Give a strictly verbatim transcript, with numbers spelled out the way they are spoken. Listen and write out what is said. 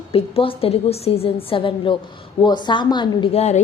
Big boss Telugu season సెవెన్లో ఓ సామాన్యుడిగా.